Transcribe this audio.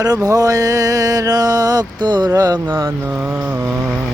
ভয়ে রক্ত রাঙানো।